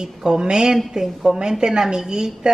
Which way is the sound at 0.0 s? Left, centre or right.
Right.